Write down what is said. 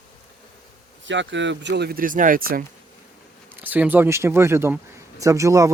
Як бджоли відрізняються своїм зовнішнім виглядом? Ця бджола.